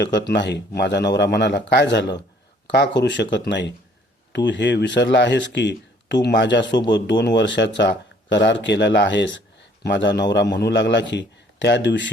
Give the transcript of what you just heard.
शकत नाही. माझा नवरा म्हणाला, काय झालं? का करू शकत नाही? तू हे विसरला आहेस की तू माझ्यासोबत 2 वर्षाचा करार केलेला आहेस. माझा नवरा म्हणू लागला की त्या दिवशी.